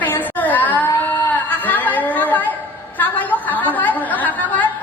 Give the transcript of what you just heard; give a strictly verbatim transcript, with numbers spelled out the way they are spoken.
อ่าอ่ะค้างไว้ค้างไว้ค้างไว้ยกขาค้างไว้ยกขาค้างไว้